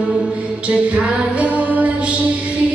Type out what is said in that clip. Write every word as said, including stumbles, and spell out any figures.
Czekają lepszych chwil.